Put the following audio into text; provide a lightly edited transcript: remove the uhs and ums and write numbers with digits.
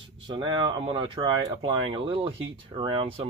So now I'm going to try applying a little heat around some